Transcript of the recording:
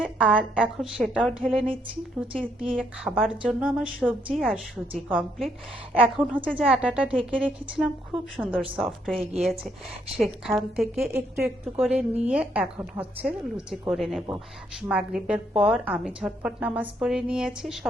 আর এখন সেটাও ঢেলে নিচ্ছি। লুচি দিয়ে খাবার জন্য আমার সবজি আর সুজি কমপ্লিট। এখন হচ্ছে যে আটাটা ঢেকে রেখেছিলাম, খুব সুন্দর সফট হয়ে গিয়েছে। সেখান থেকে একটু একটু করে নিয়ে এখন হচ্ছে লুচি করে নেব। মাগরিবের পর আমি ঝটপট নামাজ পড়ে নিয়েছি। সব।